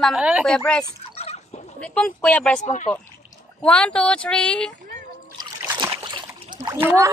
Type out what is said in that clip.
Ma'am, Kuya Bryce. Pong Kuya Bryce, pungko. 1, 2, 3.